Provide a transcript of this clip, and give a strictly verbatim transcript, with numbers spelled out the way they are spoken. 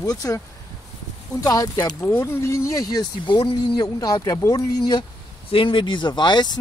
Wurzel unterhalb der Bodenlinie, hier ist die Bodenlinie, unterhalb der Bodenlinie sehen wir diese weißen.